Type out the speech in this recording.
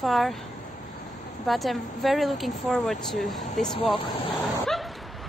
Far, but I'm very looking forward to this walk.